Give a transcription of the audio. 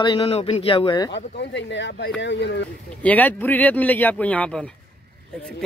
इन्होंने ओपन किया हुआ है। आप कौन सा नया भाई रहे हो? ये गाइस पूरी रेत मिलेगी आपको यहाँ पर, देख सकते।